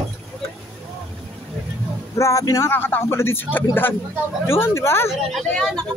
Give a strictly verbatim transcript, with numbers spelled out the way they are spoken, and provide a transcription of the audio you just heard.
Grabe naman, kakatakot pala dito sa tabing daan. Yun, di ba? Ano yan?